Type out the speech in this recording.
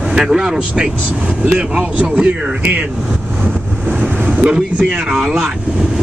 And rattlesnakes live also here in Louisiana a lot.